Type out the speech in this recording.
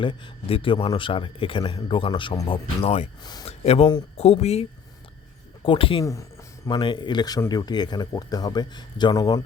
দ্বিতীয় মানুষ আর এখানে ঢোকানো সম্ভব নয় এবং খুবই কঠিন মানে ইলেকশন ডিউটি এখানে করতে হবে জনগণ।